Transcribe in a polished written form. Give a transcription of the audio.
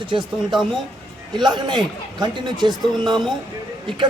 చేస్తూ ఉంటాము. ఇలాగనే కంటిన్యూ చేస్తూ ఉన్నాము. ఇక్కడ.